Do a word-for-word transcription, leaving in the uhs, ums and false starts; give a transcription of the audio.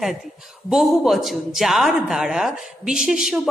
ইত্যাদি। বহুবচন যার দ্বারা বিশেষ্য।